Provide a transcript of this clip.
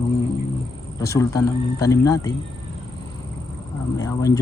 Yung resulta ng tanim natin. May awan.